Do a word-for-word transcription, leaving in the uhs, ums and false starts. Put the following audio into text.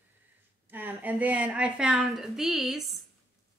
Um, and then I found these.